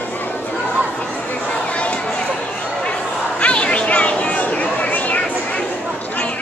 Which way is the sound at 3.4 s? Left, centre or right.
Left.